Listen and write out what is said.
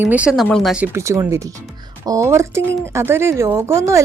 നിമിഷം നമ്മൾ നശിപ്പിച്ചുകൊണ്ടിരിക്കും. Over thinking അതൊരു രോഗമൊന്നും.